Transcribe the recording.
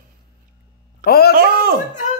Oh, Oh!